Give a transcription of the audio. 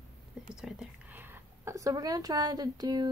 It's right there. So we're gonna try to do